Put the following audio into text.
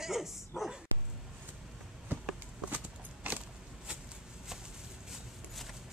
Yes.